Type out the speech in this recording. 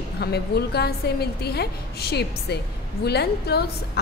हमें वूल कहाँ से मिलती है? शीप से। Woollen clothes.